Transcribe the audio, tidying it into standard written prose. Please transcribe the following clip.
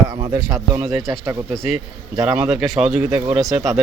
আমাদের সাধ্য অনুযায়ী চেষ্টা করতেছি। যারা আমাদেরকে সহযোগিতা করেছে তাদের।